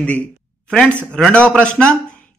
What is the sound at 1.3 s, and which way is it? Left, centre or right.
Speech, centre.